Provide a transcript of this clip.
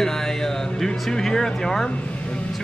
And I do two here at the arm and two.